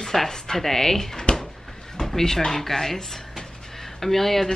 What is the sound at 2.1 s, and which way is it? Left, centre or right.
A woman's voice, centre.